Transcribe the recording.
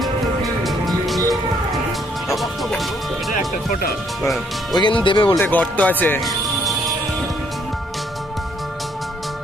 হ্যাঁ, ওইখানে দেবে বলে গর্ত আছে।